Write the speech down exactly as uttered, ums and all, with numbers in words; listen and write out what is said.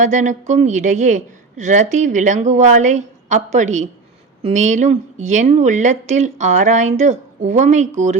மன்மதனுக்கும் இடையே ரதி விளங்குவாளே, அப்படி. மேலும் என் உள்ளத்தில் ஆராய்ந்து உவமை கூறு.